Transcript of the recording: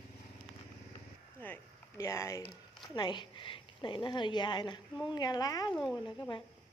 Này, dài cái này nó hơi dài nè, muốn ra lá luôn rồi nè các bạn.